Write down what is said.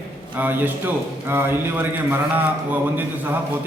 ಎಷ್ಟು ಇಲ್ಲಿವರೆಗೆ ಮರಣ ಹೊಂದಿದ್ದು ಸಹ.